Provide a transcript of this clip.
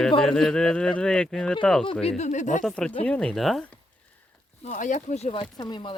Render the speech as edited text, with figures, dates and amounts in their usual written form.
Диви, диви, диви, диви, диви, як він виталкує. Обіду не дасть Ото противний, да? Ну, а як виживати самий маленький?